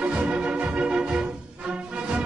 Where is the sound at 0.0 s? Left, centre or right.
Right.